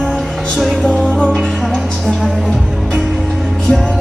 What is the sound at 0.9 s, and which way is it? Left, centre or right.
Music, centre.